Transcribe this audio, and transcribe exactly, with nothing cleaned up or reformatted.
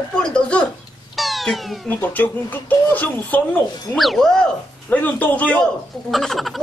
玻璃都是。这我到这我这都是没上脑子了，来人倒着哟。不不是。